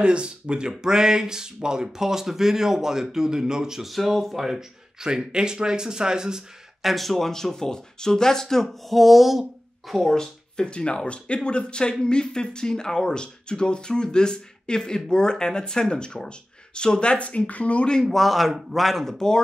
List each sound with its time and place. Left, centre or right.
0.0 s speech: centre
6.8 s speech: centre
10.1 s speech: centre
18.1 s a man's voice: centre